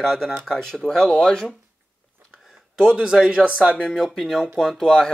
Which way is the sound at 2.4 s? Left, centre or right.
Centre.